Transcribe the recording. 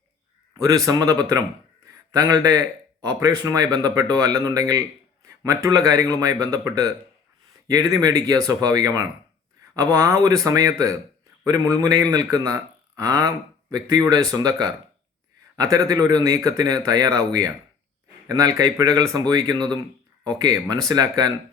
ഒരു സമ്മതപത്രം തങ്ങളുടെ ഓപ്പറേഷനുമായി ബന്ധപ്പെട്ടോ അല്ലെന്നുണ്ടെങ്കിൽ മറ്റുള്ള കാര്യങ്ങളുമായി ബന്ധപ്പെട്ട് എഴുതി മേടിക്കുക സ്വാഭാവികമാണ്. അപ്പോൾ ആ ഒരു സമയത്ത് ഒരു മുൾമുനയിൽ നിൽക്കുന്ന ആ വ്യക്തിയുടെ സ്വന്തക്കാർ അത്തരത്തിലൊരു നീക്കത്തിന് തയ്യാറാവുകയാണ്. എന്നാൽ കൈപ്പിഴകൾ സംഭവിക്കുന്നതും ഒക്കെ മനസ്സിലാക്കാൻ.